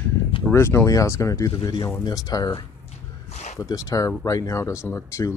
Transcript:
Originally, I was going to do the video on this tire, but this tire right now doesn't look too